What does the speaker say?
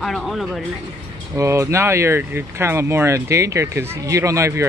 I don't owe nobody nothing. Well, now you're kind of more in danger because you don't know if you're